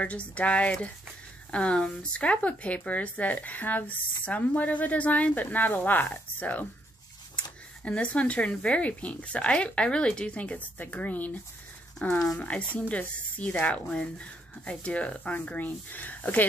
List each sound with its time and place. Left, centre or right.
0.0 s speech: left
7.8 s speech: left